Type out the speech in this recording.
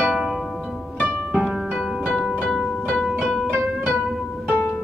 (no speech)